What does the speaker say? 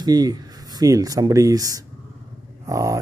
We feel somebody is